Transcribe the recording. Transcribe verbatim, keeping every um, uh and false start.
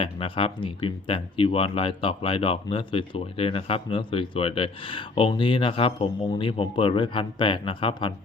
งนะครับนี่พิมพ์แต่งจีวรลายตอกลายดอกเนื้อสวยๆเลยนะครับ เนื้อสวยๆเลย องค์นี้นะครับ ผมองค์นี้ผมเปิดไว้พันแปดนะครับพัน